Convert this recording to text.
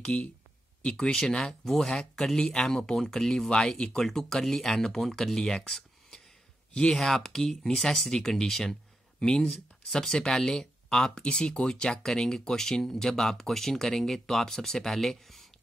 की इक्वेशन है वो है curly m upon curly y equal to curly n upon curly x। ये है आपकी necessary condition. Means सबसे पहले आप इसी को चेक करेंगे क्वेश्चन, जब आप क्वेश्चन करेंगे तो आप सबसे पहले।